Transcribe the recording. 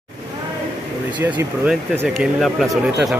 Policías imprudentes aquí en la plazoleta San